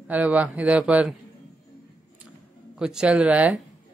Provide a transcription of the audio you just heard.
अरे वाह, इधर पर कुछ चल रहा है।